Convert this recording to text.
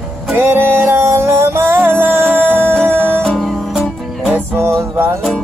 Querer a la mala, esos valen.